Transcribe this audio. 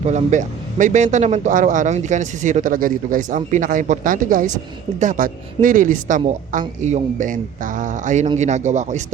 May benta naman to araw-araw, hindi ka nasisiro talaga dito, guys. Ang pinaka-importante, guys, dapat nililista mo ang iyong benta. Ayun ang ginagawa ko.